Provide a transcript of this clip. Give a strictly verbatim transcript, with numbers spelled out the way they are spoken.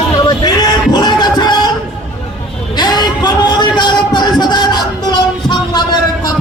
তিনি ভুলে গেছেন এই গণ অধিকার পরিষদের আন্দোলন সংগ্রামের কথা।